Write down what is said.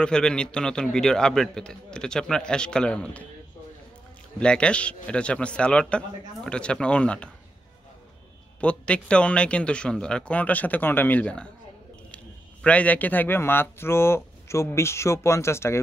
ফেলবেন নিত্য নতুন ভিডিওর আপডেট পেতে। এটা হচ্ছে আপনার অ্যাশ কালারের মধ্যে, ব্ল্যাক অ্যাশ। এটা হচ্ছে আপনার সালোয়ারটা, এটা হচ্ছে আপনার ওড়নাটা। প্রত্যেকটা ওড়নাই কিন্তু সুন্দর, আর কোনোটার সাথে কোনোটা মিলবে না। প্রাইস একই থাকবে মাত্র 2450 টাকা।